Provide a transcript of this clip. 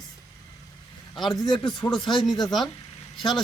আর যদি একটু ছোটো সাইজ নিতে চান তাহলে।